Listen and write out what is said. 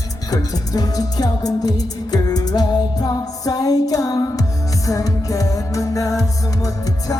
คนจะดูจะเข้ากันดีก็เลยผลักใส่กัน สังเกตมานานสมมติเธอ